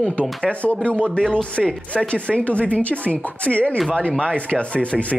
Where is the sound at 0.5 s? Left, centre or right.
Left.